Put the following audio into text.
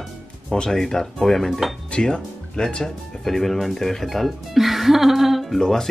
Vamos a necesitar, obviamente, chía, leche, preferiblemente vegetal, lo básico.